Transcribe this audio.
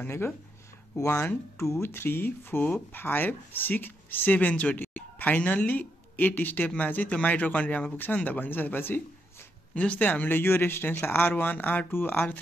भनेको 1, 2, 3, 4, 5, 6, 7 चोटि। फाइनल्ली 8 स्टेपमा चाहिँ त्यो माइटोकन्ड्रियामा पुग्छ नि त। भनिसकेपछि जस्तै हामीले यो रेजिस्टेन्सलाई R1, R2, R3।